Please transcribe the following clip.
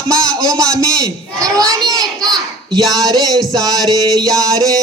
मामा ओ मामी, सर्वांनी ऐका. या रे सारे या रे.